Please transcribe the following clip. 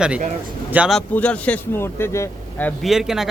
শাড়ি। যারা পূজার শেষ মুহূর্তে যে বিয়ের কেনাকাটা।